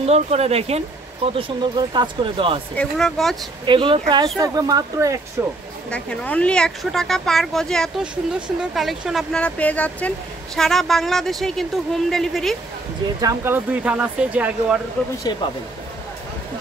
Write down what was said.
সুন্দর করে দেখেন কত সুন্দর করে কাজ করে দেওয়া আছে। এগুলোর গজ, এগুলোর প্রাইস থাকবে মাত্র 100। দেখেন অনলি 100 টাকা পার গজে এত সুন্দর সুন্দর কালেকশন আপনারা পেয়ে যাচ্ছেন। সারা বাংলাদেশেই কিন্তু হোম ডেলিভারি। যে জাম কালার দুই থান আছে, যে আগে অর্ডার করবেন সে পাবেন।